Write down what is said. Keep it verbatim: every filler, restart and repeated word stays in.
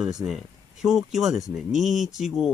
ですね、表記はですね、にいちご。